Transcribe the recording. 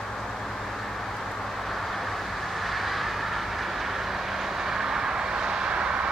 (no speech)